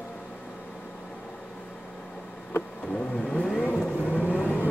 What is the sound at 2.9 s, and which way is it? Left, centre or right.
Vehicle, left.